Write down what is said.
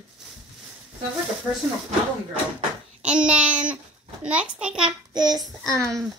Sounds like a personal problem, girl. And then next I got this.